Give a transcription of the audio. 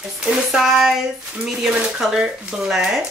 In the size medium in the color black.